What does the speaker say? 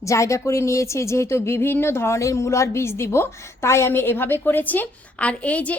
জায়গা করে নিয়েছি, যেহেতু বিভিন্ন ধরনের মূলার বীজ দিব তাই আমি এভাবে করেছি। আর এই যে।